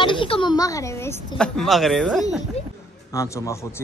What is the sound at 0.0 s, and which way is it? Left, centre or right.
A man's voice, centre.